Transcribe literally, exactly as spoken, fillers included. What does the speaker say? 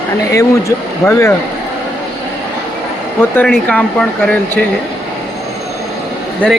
અને એવું જ ભવ્ય કોતરણી કામ પણ કરેલ છે. દરેક.